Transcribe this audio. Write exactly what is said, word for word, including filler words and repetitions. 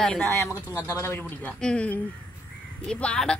നമുക്ക് ചുങ്കത്തപ്പല വഴി പിടിക്കാം. ഈ പാടം.